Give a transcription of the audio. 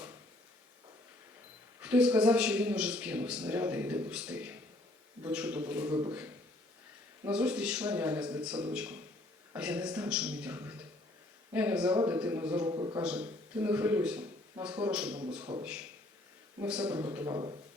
Хтось сказав, що він уже скинув снаряди і йде пустий, бо чути було вибухи. Назустріч йшла няня з дитсадочку, а я не знав, що мені робити. Няня взяла дитину за руку і каже: "Ти не хвилюйся, у нас хороше бомбосховище. Ми все приготували".